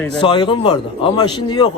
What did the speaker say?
Saygın vardı ama şimdi yok.